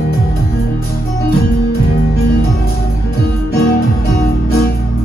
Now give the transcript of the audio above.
(no speech)